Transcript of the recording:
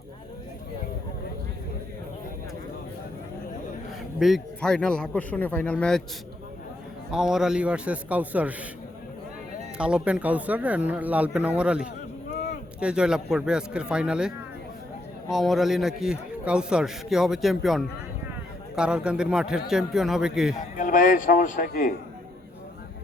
Big final, আকর্ষণীয় final match, Amar Ali versus Kawsar. কালো pen Kawsar and Lal pen Amar Ali. কে জয়লাভ করবে আজকের ফাইনালে, অমর আলী নাকি কাউসার? কে হবে চ্যাম্পিয়ন? কারারকান্দির মাঠের চ্যাম্পিয়ন হবে কি? ভাইয়ের সমস্যা কি?